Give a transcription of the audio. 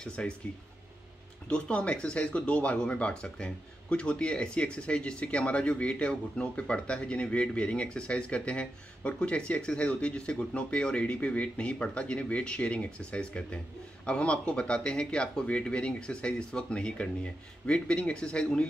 Exercise की। दोस्तों, हम एक्सरसाइज को दो भागों में बांट सकते हैं। कुछ होती है ऐसी एक्सरसाइज जिससे कि हमारा जो वेट है वो घुटनों पे पड़ता है, जिन्हें weight bearing exercise कहते हैं, और कुछ ऐसी एक्सरसाइज होती है जिससे घुटनों पे और एड़ी पे वेट नहीं पड़ता, जिन्हें weight sharing exercise कहते हैं। अब हम आपको बताते हैं कि आपको weight bearing exercise इस वक्त नहीं करनी है। Weight bearing exercise उन्हीं